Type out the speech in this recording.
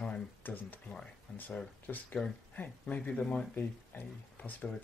Time doesn't apply. And so just going, hey, maybe there might be a possibility.